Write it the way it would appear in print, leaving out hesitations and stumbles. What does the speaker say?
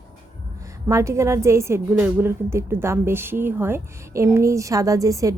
Multi colour যে এই সেটগুলো, এগুলোর কিন্তু একটু দাম বেশি হয়। এমনি সাদা যে সেট।